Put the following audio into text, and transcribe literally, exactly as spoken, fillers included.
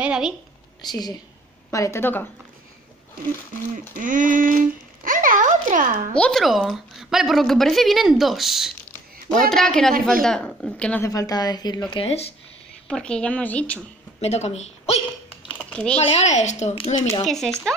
¿Eh, David? Sí, sí. Vale, te toca. Mm, mm. ¡Anda, otra! ¡Otro! Vale, por lo que parece vienen dos. Bueno, Otra que no hace falta, que no hace falta decir lo que es. Porque ya hemos dicho. Me toca a mí. ¡Uy! ¿Qué veis? Vale, ahora esto. No lo he mirado. ¿Qué es esto?